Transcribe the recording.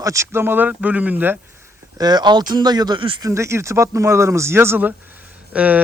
Açıklamalar bölümünde altında ya da üstünde irtibat numaralarımız yazılı.